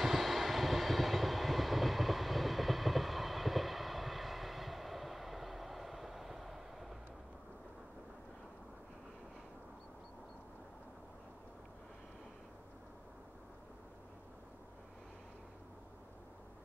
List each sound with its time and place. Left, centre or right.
0.0 s vehicle: centre